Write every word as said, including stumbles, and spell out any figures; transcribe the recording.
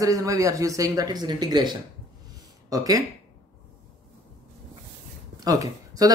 The reason why we are saying that it's an integration. Okay. Okay. So the